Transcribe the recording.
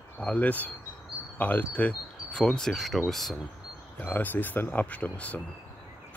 Alles Alte von sich stoßen. Ja, es ist ein Abstoßen.